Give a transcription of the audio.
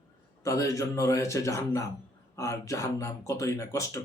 তাদের জন্য রয়েছে জাহান্নাম, আর জাহান্নাম কতই না কষ্ট।